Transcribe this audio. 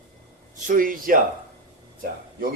睡觉. 자, 여기.